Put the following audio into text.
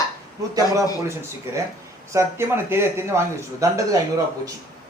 150 ரூபா pollution sticker. சத்தியமாக எனக்கு தெரியாது, தெரிஞ்சு வாங்கி வச்சுருவோம். தண்டத்துக்கு 500 ரூபா போச்சு.